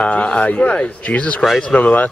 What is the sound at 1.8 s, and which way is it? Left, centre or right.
Speech, left.